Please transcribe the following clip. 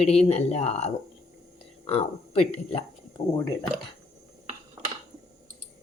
നല്ല ആകും. ആ, ഉപ്പിട്ടില്ല, ഉപ്പും കൂടി ഇടട്ടെ.